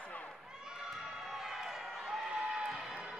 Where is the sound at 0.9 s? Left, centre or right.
Centre.